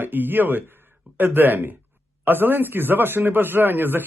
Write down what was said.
І Єви в Едемі. А Зеленський за ваше небажання захищати.